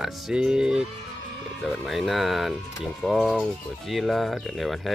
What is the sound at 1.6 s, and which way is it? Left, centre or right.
Speech, centre.